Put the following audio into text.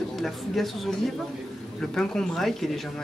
La fougasse aux olives, le pain combraille qui est légèrement